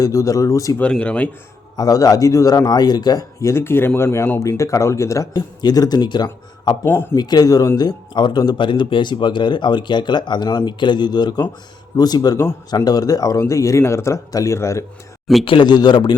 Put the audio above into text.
தூதர் லூசிபருங்கிறவன், அதாவது அதிதூதராக நான் இருக்க எதுக்கு இறைமகன் வேணும் அப்படின்ட்டு கடவுளுக்கு எதிராக எதிர்த்து நிற்கிறான். அப்போது மிக்கேல் தூதர் வந்து அவர்கிட்ட வந்து பரிந்து பேசி பார்க்குறாரு. அவர் கேட்கல. அதனால் மிக்கேல் தூதருக்கும் லூசிபருக்கும் சண்டை வருது. அவர் வந்து எரி நகரத்தில் தள்ளிடுறாரு. மிக்கேல் தூதர் அப்படின்னு.